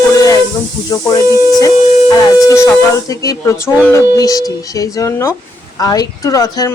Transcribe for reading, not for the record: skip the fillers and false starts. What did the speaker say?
করে একদম পুজো করে দিচ্ছে। আর আজকে সকাল থেকেই প্রচণ্ড বৃষ্টি, সেই জন্য আর একটু রথের।